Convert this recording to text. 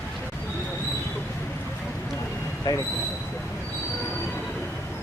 Direct.